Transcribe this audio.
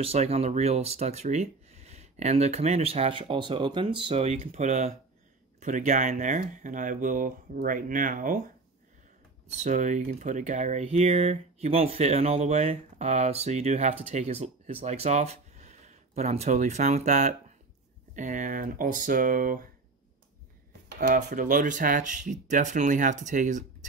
Just like on the real StuG 3. And the commander's hatch also opens, so you can put a guy in there, and I will right now. So you can put a guy right here. He won't fit in all the way, so you do have to take his legs off, but I'm totally fine with that. And also, for the loader's hatch, you definitely have to take